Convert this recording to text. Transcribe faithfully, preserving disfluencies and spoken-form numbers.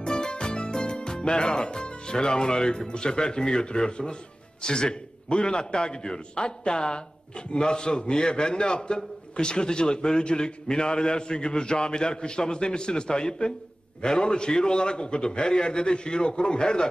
Merhaba. Selamun aleyküm. Bu sefer kimi götürüyorsunuz? Sizi. Buyurun hatta gidiyoruz. Hatta. Nasıl? Niye? Ben ne yaptım? Kışkırtıcılık, bölücülük. Minareler süngümüz, camiler kışlamız demişsiniz Tayyip Bey. Ben onu şiir olarak okudum. Her yerde de şiir okurum. Her dakika.